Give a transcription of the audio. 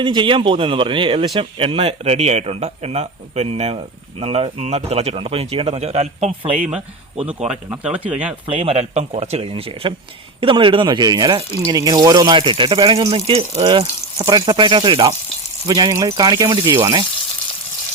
ഇനി ചെയ്യാൻ പോകുന്നതെന്ന് പറഞ്ഞാൽ ഏകദേശം എണ്ണ റെഡി ആയിട്ടുണ്ട്. എണ്ണ പിന്നെ നന്നായിട്ട് തിളച്ചിട്ടുണ്ട്. അപ്പോൾ ഇനി ചെയ്യേണ്ടതെന്ന് വെച്ചാൽ ഒരല്പം ഫ്ലെയിം ഒന്ന് കുറയ്ക്കണം. തിളച്ച് കഴിഞ്ഞാൽ ഫ്ലെയിം ഒരല്പം കുറച്ച് കഴിഞ്ഞതിന് ശേഷം ഇത് നമ്മൾ ഇടുന്നതെന്ന് വെച്ച് കഴിഞ്ഞാൽ ഇങ്ങനെ ഇങ്ങനെ ഓരോന്നായിട്ട് ഇട്ടിട്ട് വേണമെങ്കിൽ നിങ്ങൾക്ക് സെപ്പറേറ്റ് സെപ്പറേറ്റ് ആയിട്ട് ഇടാം. ഇപ്പോൾ ഞാൻ നിങ്ങളെ കാണിക്കാൻ വേണ്ടി ചെയ്യുവാണേ.